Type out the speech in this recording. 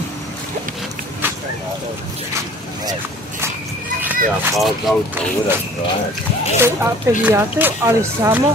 Pegijatu, ali samo.